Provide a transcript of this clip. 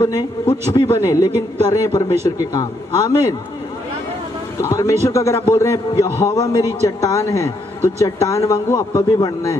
बने, कुछ भी बने, लेकिन करें परमेश्वर के काम। आमीन। तो परमेश्वर को अगर आप बोल रहे हैं यहोवा मेरी चट्टान है, तो चट्टान वांगू आप भी बनना है।